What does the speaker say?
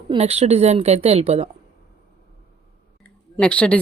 Next డిజైన్కి అయితే వెళ్ళిపోదాం. నెక్స్ట్.